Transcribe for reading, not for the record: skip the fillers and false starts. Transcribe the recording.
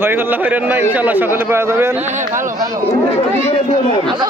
হই হল্লা হইরেন না, ইনশাল্লাহ সকলে পাওয়া যাবেন।